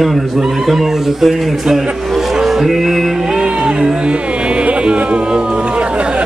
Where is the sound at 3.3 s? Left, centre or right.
Right.